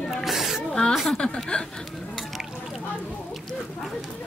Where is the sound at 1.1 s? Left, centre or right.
Left.